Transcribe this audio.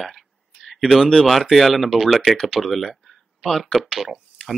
இது வந்து வார்த்தையால நம்ம உள்ள கேட்க போறதில்ல, பார்க்க போறோம்.